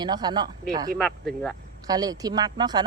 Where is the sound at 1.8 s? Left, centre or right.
Centre.